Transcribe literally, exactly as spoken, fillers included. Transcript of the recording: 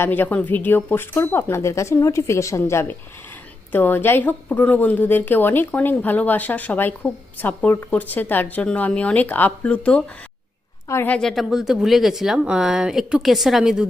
আমি যখন video post করব আপনাদের কাছে নোটিফিকেশান যাবে। তো যাই হোক, পুরনো বন্ধুদেরকে অনেক অনেক ভালোবাসা, সবাই খুব সাপোর্ট করছে, তার জন্য আমি অনেক আপ্লুত। আর হ্যাঁ, যেটা বলতে ভুলে গেছিলাম, একটু কেশর আমি দুধ।